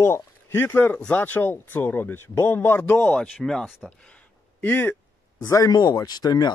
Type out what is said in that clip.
Hitler zaczął co robić? Bombardować miasto i zajmować te miasto.